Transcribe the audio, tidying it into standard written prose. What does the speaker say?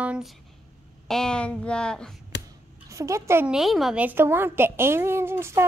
And the, I forget the name of it. It's the one with the aliens and stuff.